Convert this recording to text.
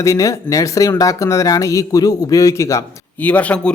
Nursery ഉണ്ടാക്കുന്നതിനാണ് ഈ കുരു ഉപയോഗിക്കുക. ഈ വർഷം കുരു.